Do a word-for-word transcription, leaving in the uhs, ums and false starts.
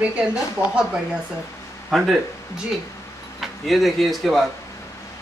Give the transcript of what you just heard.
के अंदर बहुत बढ़िया सर। हंड्रेड। जी। ये देखिए इसके बाद।